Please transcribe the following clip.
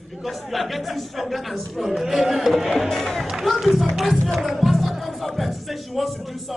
Because you are getting stronger and stronger. Amen. Don't be surprised today when pastor comes up here to say she wants to do something.